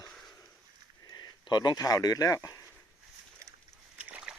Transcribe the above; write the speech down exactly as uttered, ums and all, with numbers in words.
ถอดรองเท้าเดือดแล้ว